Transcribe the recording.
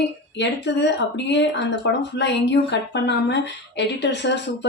எடுத்தது அப்படியே அந்த படம் ஃபுல்லாக எங்கேயும் கட் பண்ணாமல் editor sir super.